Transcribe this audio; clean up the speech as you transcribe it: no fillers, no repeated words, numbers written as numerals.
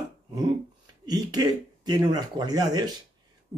y que tiene unas cualidades.